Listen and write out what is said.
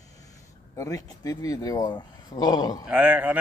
Riktigt vidrig var den. Ja, jag kan.